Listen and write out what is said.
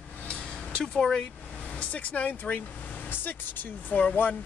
248-693-6241.